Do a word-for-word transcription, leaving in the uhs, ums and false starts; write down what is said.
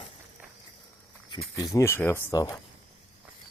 Чуть пізніше я встав.